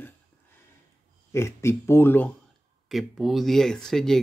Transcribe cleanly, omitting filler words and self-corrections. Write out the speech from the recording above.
Estipulo que pudiese llegar.